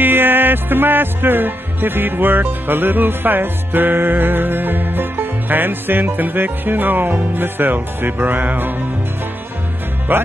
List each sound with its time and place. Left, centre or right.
0.0 s music: right
10.1 s music: right